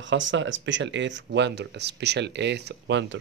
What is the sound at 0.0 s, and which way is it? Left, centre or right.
Speech, right.